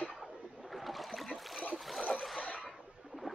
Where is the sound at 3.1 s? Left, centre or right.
Right.